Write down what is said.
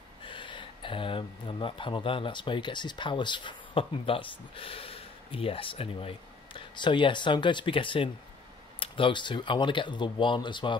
And that panel there, and that's where he gets his powers from. That's, yes, anyway. So yes, I'm going to be getting those two. I want to get the one as well.